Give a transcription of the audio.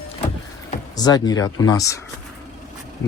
Задній ряд у нас.